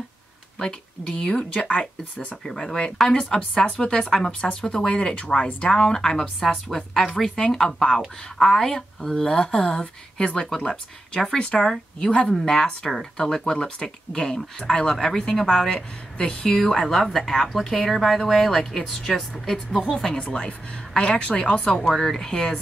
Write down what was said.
Like, do you, it's this up here, by the way. I'm just obsessed with this. I'm obsessed with the way that it dries down. I'm obsessed with everything about. I love his liquid lips. Jeffree Star, you have mastered the liquid lipstick game. I love everything about it. The hue, I love the applicator, by the way. Like, it's just, the whole thing is life. I actually also ordered his